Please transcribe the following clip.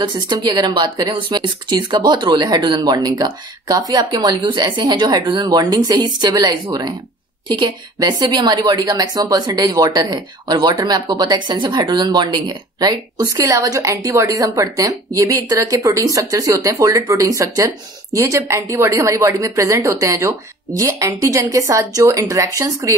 System की अगर हम बात करें उसमें इस चीज का बहुत रोल है हाइड्रोजन बॉन्डिंग का। काफी आपके मॉलिक्यूल्स ऐसे हैं जो हाइड्रोजन बॉन्डिंग से ही स्टेबलाइज हो रहे हैं, ठीक है। वैसे भी हमारी बॉडी का maximum percentage water है और वाटर में आपको पता है extensive hydrogen bonding है, राइट। उसके अलावा जो एंटीबॉडीज हम पढ़ते हैं ये भी एक तरह के प्रोटीन स्ट्रक्चर से होते हैं, folded protein structure. ये जब एंटीबॉडीज हमारी बॉडी में प्रेजेंट होते हैं, जो ये एंटीजन के साथ जो इंटरेक्शंस क्रिएट